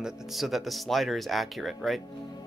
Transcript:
so that the slider is accurate, right?